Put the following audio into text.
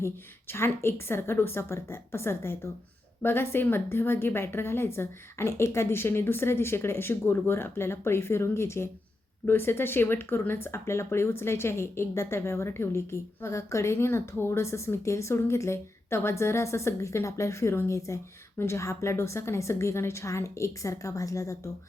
छान एकसारखा डोसा पसरता येतो. बघा, सेम मध्यभागी बॅटर घालायचं आणि एका दिशेने दुसऱ्या दिशेकडे अशी गोल गोल आपल्याला पळी फिरून घ्यायची आहे. डोस्याचा शेवट करूनच आपल्याला पळी उचलायची आहे एकदा तव्यावर ठेवली की. बघा, कडेने ना थोडंसंच मी तेल सोडून घेतलं आहे. तवा जरा असा सगळीकडे आपल्याला फिरवून घ्यायचा आहे, म्हणजे हा आपला डोसा का नाही सगळीकडे छान एकसारखा भाजला जातो.